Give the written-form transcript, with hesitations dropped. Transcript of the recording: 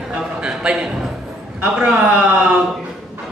அப்புறம் பையன். அப்புறம்.